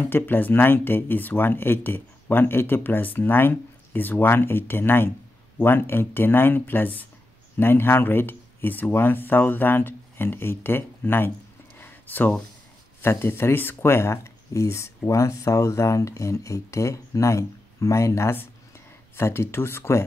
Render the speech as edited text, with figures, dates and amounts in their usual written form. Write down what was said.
90 plus 90 is 180. 180 plus 9 is 189. 189 plus 900 is 1089. So 33 square is 1089 minus 32 square.